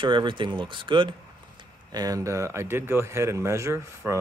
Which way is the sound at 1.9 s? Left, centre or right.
Right.